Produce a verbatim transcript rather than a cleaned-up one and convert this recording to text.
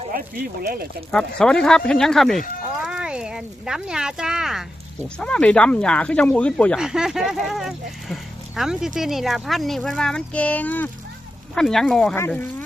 หลายปีหมดแล้วแหละจัง ครับ สวัสดีครับเห็นหยังครับนี่ โอ้ยอันดำยาจ้า โอ้สามารถได้ดำหญ้าคือยังบ่อึดบ่อยาก ทำซื่อๆนี่ล่ะพันธุ์นี่เพิ่นว่ามันเก่ง พันหยังนอครับ พัน เนี่ย